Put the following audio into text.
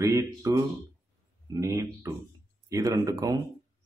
Read to, need to, இது ரெண்டுக்கும்.